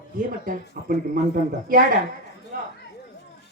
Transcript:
ఏమంట? అప్పటికి మంటంట. యాడా?